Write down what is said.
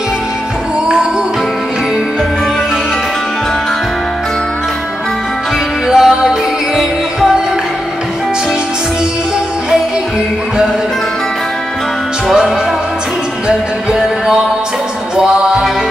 苦與悲，緣來緣去，前事一起與淚，在今天裏讓我情懷。